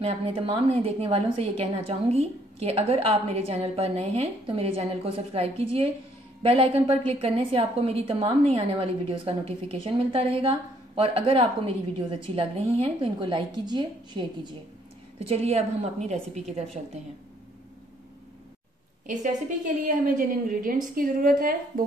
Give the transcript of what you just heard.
मैं अपने तमाम नए देखने वालों से ये कहना चाहूँगी कि अगर आप मेरे चैनल पर नए हैं तो मेरे चैनल को सब्सक्राइब कीजिए। बेल आइकन पर क्लिक करने से आपको मेरी तमाम नई आने वाली वीडियोस का नोटिफिकेशन मिलता रहेगा। और अगर आपको मेरी वीडियोस अच्छी लग रही हैं तो इनको लाइक कीजिए, शेयर कीजिए। तो चलिए अब हम अपनी रेसिपी की तरफ चलते हैं। इस रेसिपी के लिए हमें जिन इंग्रेडिएंट्स की ज़रूरत है वो